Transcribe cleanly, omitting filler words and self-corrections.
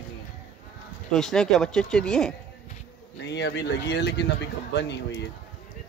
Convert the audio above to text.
तो इसने क्या बच्चे अच्छे दिए हैं? नहीं, अभी लगी है लेकिन अभी गब्बा नहीं हुई है।